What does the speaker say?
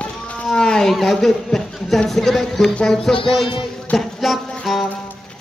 Ay, no good. Chance to back. Good for 2 points. Deadlock ang.